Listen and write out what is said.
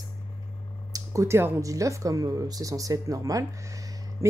Côté arrondi de l'œuf, comme c'est censé être normal. Mais